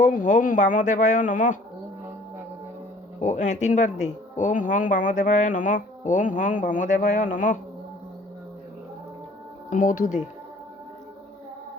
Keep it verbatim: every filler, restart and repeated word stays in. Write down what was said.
ওম Hong বামদেবায় নমঃ। ও হ্যাঁ, তিনবার দে। ওম হং বামদেবায় নমঃ, ওম হং বামদেবায় নমঃ। মধু দে।